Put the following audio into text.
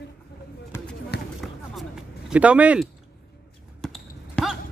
Bitaw, Mel.